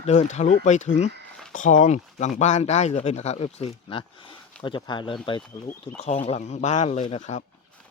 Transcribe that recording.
เดินทะลุไปถึงคลองหลังบ้านได้เลยนะครับ FC นะ ก็จะพาเดินไปทะลุถึงคลองหลังบ้านเลยนะครับ